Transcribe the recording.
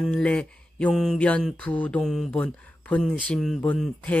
용변 부동본 본심본태.